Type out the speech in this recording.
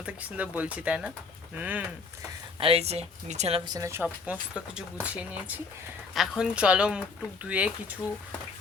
কি সুন্দর বলছি, তাই না? আর এই যে বিছানা ফিছানা সমস্ত কিছু গুছিয়ে নিয়েছি। এখন চলো মুখ টুক ধুয়ে কিছু।